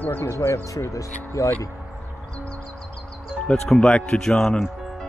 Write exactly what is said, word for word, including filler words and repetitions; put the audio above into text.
Working his way up through this, the ivy. Let's come back to John and